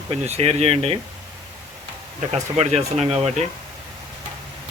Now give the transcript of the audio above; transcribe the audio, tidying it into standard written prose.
కొంచెం షేర్ చేయండి. ఇంత కష్టపడి చేస్తున్నాం కాబట్టి.